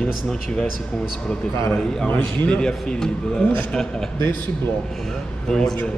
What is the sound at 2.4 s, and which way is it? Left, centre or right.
Speech, left.